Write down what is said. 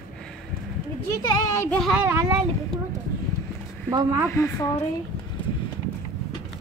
بتجيتوا إيه بهاي العلاقة اللي بتموتوا. بقى معك مصاري؟